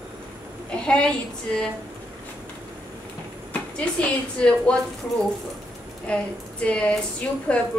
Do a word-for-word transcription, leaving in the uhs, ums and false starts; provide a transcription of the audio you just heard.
Here is this is waterproof, uh, the super.